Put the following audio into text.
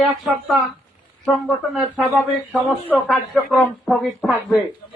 এক সপ্তাহ সংগঠনের স্বাভাবিক সমস্ত কার্যক্রম স্থগিত থাকবে।